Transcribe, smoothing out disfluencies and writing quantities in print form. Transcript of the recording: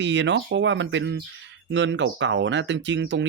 ปีเนาะเพราะว่ามันเป็นเงินเก่าๆนะจริงๆตรง